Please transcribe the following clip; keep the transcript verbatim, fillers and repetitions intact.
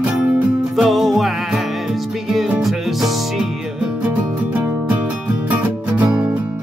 The wise begin to see.